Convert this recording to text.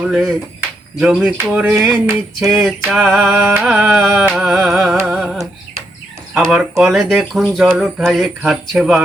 জমি করে নিচ্ছে চাষ। আবার কলে দেখুন জল উঠায়ে খাচ্ছে।